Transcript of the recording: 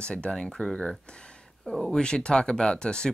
Say Dunning-Kruger. We should talk about